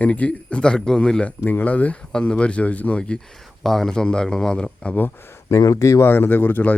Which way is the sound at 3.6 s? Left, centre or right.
Centre.